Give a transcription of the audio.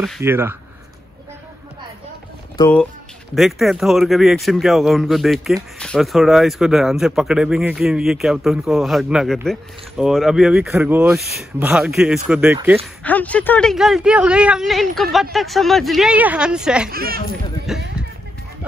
ये रहा। तो देखते हैं थोर का रिएक्शन क्या होगा उनको देख के, और थोड़ा इसको ध्यान से पकड़े भी हैं कि ये क्या तो उनको हर्ट ना कर दे। और अभी अभी खरगोश भाग गए इसको देख के। हमसे थोड़ी गलती हो गई, हमने इनको बत्तख समझ लिया, ये हंस है।